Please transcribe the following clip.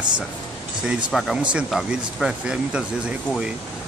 Sem eles pagar um centavo. Eles preferem muitas vezes recorrer.